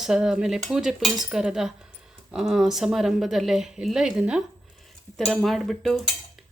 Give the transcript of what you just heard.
ಆಮೇಲೆ ಪೂಜೆ ಪುನಸ್ಕಾರದ ಸಮಾರಂಭದಲ್ಲೇ ಎಲ್ಲ ಇದನ್ನು ಈ ಥರ ಮಾಡಿಬಿಟ್ಟು.